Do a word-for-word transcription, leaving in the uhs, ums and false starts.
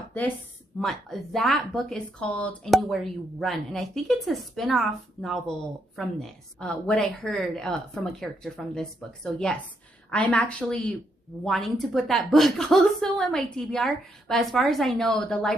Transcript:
This month. That book is called Anywhere You Run, and I think it's a spin-off novel from this, uh, what I heard uh, from a character from this book. So yes, I'm actually wanting to put that book also on my T B R, but as far as I know, the library